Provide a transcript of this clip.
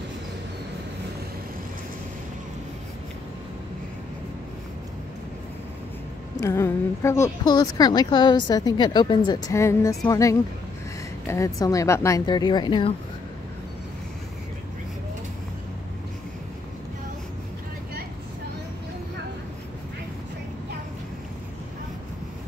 Pool is currently closed. I think it opens at 10 this morning. It's only about 9:30 right now.